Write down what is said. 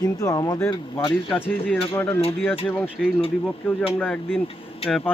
কিন্তু আমাদের বাড়ির কাছেই যে এরকম একটা নদী আছে এবং সেই নদীবক্ষেও যে আমরা একদিন।